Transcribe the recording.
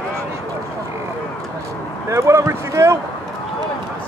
Yeah, what up, Richie Neil?